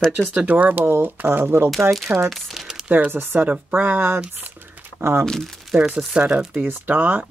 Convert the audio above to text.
But just adorable little die cuts. There's a set of brads. There's a set of these dots.